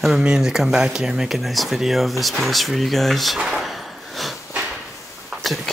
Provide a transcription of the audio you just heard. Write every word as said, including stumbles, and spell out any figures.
I've been meaning to come back here and make a nice video of this place for you guys. Take.